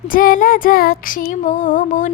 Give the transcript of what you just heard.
జలజాక్షి మోము.